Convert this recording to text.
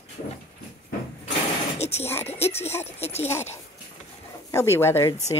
Itchy head, itchy head, itchy head. He'll be weathered soon.